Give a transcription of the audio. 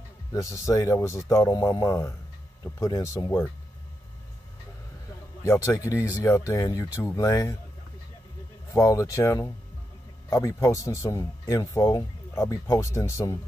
Just to say that was a thought on my mind, to put in some work. Y'all take it easy out there in YouTube land. Follow the channel. I'll be posting some info. I'll be posting some